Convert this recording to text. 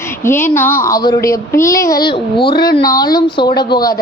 ஏன்னா அவருடைய பிள்ளைகள் ஒரு நாளும் சோட போகாத.